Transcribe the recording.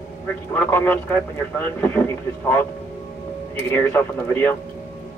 Ricky, you want to call me on Skype on your phone? You can just talk, and you can hear yourself on the video.